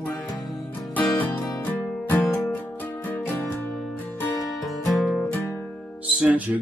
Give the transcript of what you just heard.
Since you're